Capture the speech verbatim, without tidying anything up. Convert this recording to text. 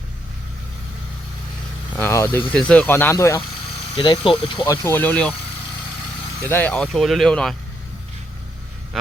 เอาดึงเซ็นเซอร์ขอน้ำด้วยเอา จะได้โซโชว์โชว์เร็วๆ จะได้เอาโชว์เร็วๆหน่อย